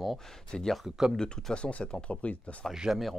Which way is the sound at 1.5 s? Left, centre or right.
Left.